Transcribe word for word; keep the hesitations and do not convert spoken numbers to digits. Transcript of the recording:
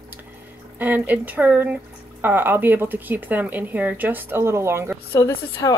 And in turn, uh, I'll be able to keep them in here just a little longer. So this is how